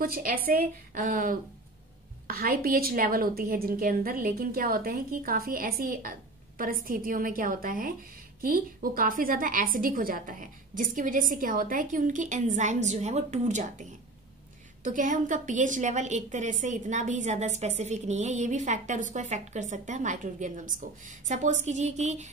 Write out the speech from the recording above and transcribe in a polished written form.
कुछ ऐसे high pH level होती है जिनके अंदर, लेकिन क्या होता है कि काफी ऐसी परिस्थितियों में क्या होता है कि वो काफी ज्यादा एसिडिक हो जाता है, जिसकी वजह से क्या होता है कि उनके एंजाइम्स जो है वो टूट जाते हैं। तो क्या है, उनका पीएच लेवल एक तरह से इतना भी ज्यादा स्पेसिफिक नहीं है, ये भी फैक्टर उसको इफेक्ट कर सकता है माइक्रो ऑर्गेनिजम्स को। सपोज कीजिए कि